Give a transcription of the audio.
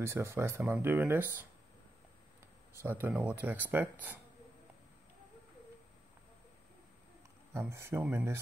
This is the first time I'm doing this, so I don't know what to expect. I'm filming this.